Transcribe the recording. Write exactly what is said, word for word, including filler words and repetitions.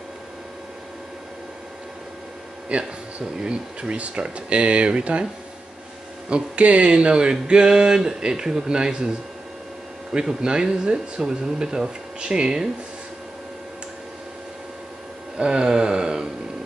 Yeah, so you need to restart every time. Okay, now we're good. It recognizes recognizes it, so with a little bit of chance. Um,